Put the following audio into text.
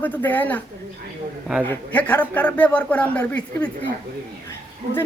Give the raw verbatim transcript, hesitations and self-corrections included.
তো দেয় না। আচ্ছা। হে খারাপ খারাপ ব্যবহার করে আমরা বিশ্রী বিশ্রী। বুঝছেন?